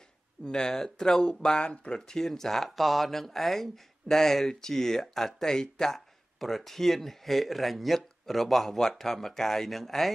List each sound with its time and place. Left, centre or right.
0.5 s speech: centre